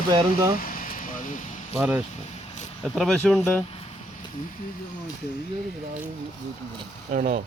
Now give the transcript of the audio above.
പേരെന്താ? ബാലകൃഷ്ണൻ. എത്ര പശുവുണ്ട്? എനിക്ക് ചെറിയൊരു കിടാവ് വീട്ടിലുണ്ട്. ആണോ?